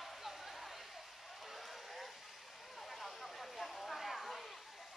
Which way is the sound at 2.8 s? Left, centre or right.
Centre.